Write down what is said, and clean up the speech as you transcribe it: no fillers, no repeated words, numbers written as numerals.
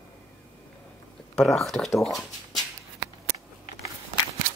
Prachtig toch?